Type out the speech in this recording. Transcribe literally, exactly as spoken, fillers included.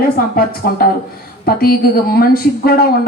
సంపాదించుకుంటారు. ప్రతి మనిషికి కూడా ఉండాలి.